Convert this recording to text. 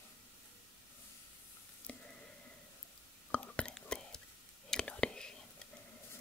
Comprender el origen.